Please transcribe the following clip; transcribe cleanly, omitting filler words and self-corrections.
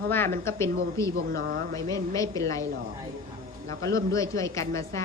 ราะว่ามันก็เป็นวงพี่วงน้องไม่เป็นไรหรอก ใช่ครับ เราก็ร่วมด้วยช่วยกันมาสร้าง